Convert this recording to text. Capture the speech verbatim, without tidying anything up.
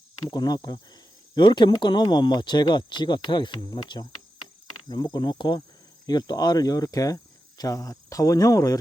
묶어 놨고요. 이렇게 묶어 놓으면 뭐 제가 지가 어떻게 하겠습니까? 맞죠? 묶어 놓고 이걸 또 알을 이렇게 자, 타원형으로.